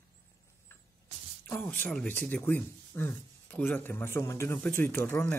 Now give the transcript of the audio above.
Oh, salve, siete qui? Scusate, ma sto mangiando un pezzo di torrone.